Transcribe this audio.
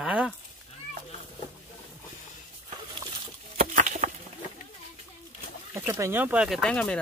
Nada. Este peñón para que tenga, mira.